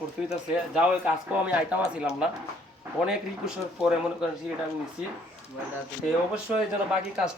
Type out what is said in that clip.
করতে হইতাছে। যাও, কাজ আমি আইতাম আসিলাম না, অনেক রিকোয়েস্টের পরে মনে করেন সিঁড়িটা আমি নিছি। অবশ্যই যেন বাকি কাজ।